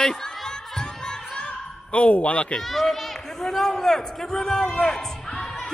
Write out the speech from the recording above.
Oh, unlucky. Give her an outlet! Give her an outlet!